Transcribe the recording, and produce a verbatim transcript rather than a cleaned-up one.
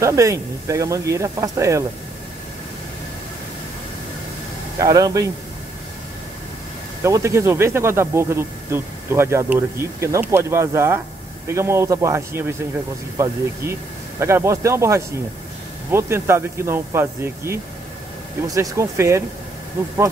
Também. A gente pega a mangueira e afasta ela. Caramba, hein? Então vou ter que resolver esse negócio da boca do, do, do radiador aqui, porque não pode vazar. Pegamos uma outra borrachinha, ver se a gente vai conseguir fazer aqui. Na Garbosa tem uma borrachinha. Vou tentar ver o que não fazer aqui. E vocês conferem no próximo.